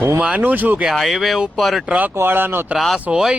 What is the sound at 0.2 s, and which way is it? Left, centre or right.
Speech, right.